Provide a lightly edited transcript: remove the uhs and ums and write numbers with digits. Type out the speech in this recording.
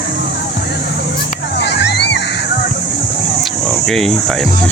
Okay, tayo.